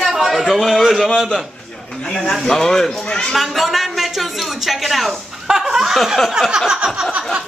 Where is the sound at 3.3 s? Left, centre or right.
Centre.